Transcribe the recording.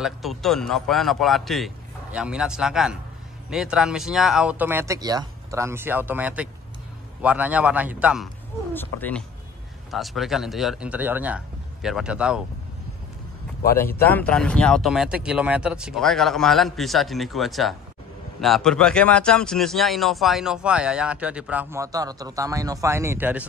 Velg tutun, nopolnya nopol AD. Yang minat silakan. Ini transmisinya otomatis ya, transmisi otomatis. Warnanya warna hitam seperti ini. Tak sebutkan interiornya biar pada tahu. Warna hitam, transmisinya otomatis, kilometer. Pokoknya kalau kemahalan bisa dinego aja. Nah, berbagai macam jenisnya Innova ya yang ada di Praf Motor, terutama Innova ini dari.